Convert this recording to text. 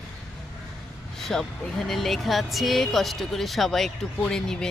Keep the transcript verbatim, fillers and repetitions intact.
সব এখানে লেখা আছে, কষ্ট করে সবাই একটু পড়ে নিবে।